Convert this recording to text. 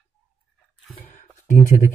3 से देखिए।